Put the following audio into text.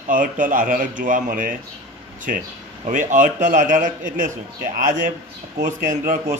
અટલ આધારક જોવા મળે છે. હવે અટલ આધારક એટલે શું? કે આ જે કોષ કેન્દ્ર, કોષ